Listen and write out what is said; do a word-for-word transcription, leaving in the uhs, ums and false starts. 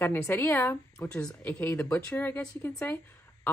Carniceria, which is A K A the butcher, I guess you can say.